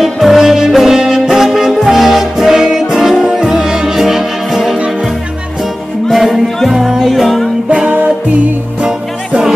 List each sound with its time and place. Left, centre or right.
0.0 s music: centre
6.0 s music: centre
7.8 s music: right